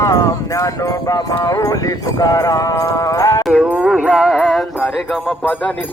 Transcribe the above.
Dnyanoba Mauli Tukaram. येऊया. सारे गम पदनी.